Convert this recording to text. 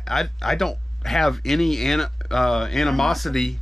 I don't have any animosity.